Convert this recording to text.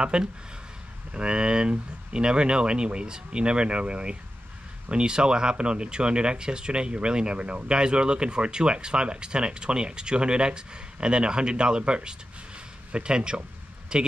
Happen. And you never know anyways. You never know really. When you saw what happened on the 200X yesterday, you really never know. Guys, we're looking for 2x, 5x, 10x, 20x, 200x, and then a $100 burst potential.